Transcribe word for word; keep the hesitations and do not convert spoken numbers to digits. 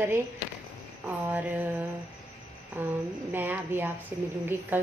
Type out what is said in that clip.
करें। और आ, मैं अभी आपसे मिलूँगी कल।